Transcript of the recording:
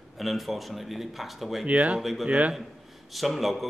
And unfortunately they passed away before they were running. Some locos